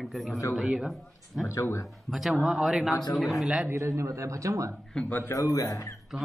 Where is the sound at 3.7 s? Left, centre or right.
Right.